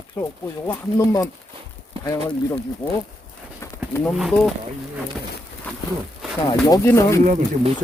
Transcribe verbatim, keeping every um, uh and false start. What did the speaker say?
필요 없고 요거 한 놈만 방향을 밀어주고, 이놈도 자, 여기는 이제 못.